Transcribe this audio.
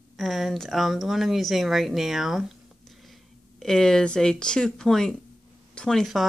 And the one I'm using right now is a 2.25